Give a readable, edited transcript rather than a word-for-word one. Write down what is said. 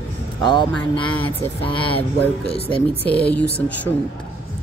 All my 9 to 5 workers, let me tell you some truth.